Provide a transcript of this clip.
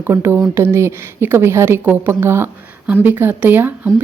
అనుకుంటూ ఉంటుంది. ఇక విహారీ కోపంగా, అంబిక అత్తయ్య,